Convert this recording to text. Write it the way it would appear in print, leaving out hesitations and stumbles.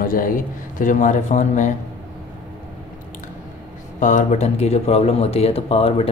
हो जाएगी। तो जो हमारे फ़ोन में पावर बटन की जो प्रॉब्लम होती है, तो पावर बटन।